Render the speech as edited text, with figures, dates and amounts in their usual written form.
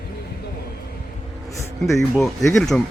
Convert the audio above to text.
근데 이거 뭐 얘기를 좀.